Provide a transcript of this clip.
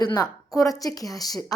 കുറച്ച് ക്യാഷ്.